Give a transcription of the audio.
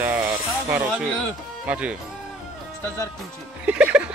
कुकारावसो माथो।